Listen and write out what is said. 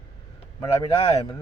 มันไลฟ์ไม่ได้มัน